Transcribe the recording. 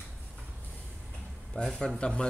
Parece fantasma.